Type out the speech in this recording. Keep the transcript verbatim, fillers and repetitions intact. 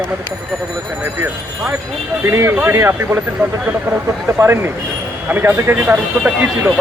আমাদের সঙ্গে কথা বলেছেন এপিএস, তিনি তিনি আপনি বলেছেন সন্তোষজনক কোনো উত্তর দিতে পারেননি। আমি জানতে চাই যে তার উত্তরটা কি ছিল।